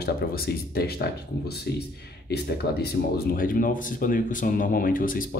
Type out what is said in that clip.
Mostrar para vocês e testar aqui com vocês esse teclado e esse mouse no Redmi 9. Vocês podem ver que funciona normalmente, vocês podem.